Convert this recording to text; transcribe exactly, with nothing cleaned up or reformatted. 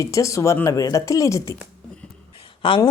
സുവർണപീഠത്തിലിരുത്തി. അങ്ങ്.